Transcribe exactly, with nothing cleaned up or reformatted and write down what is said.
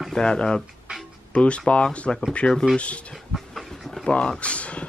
That uh, boost box, like a PureBoost box.